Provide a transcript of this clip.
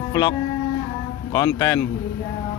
Vlog konten.